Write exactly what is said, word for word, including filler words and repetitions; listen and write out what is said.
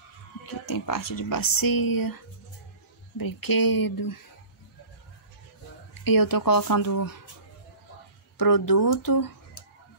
Aqui tem parte de bacia, brinquedo. E eu tô colocando produto.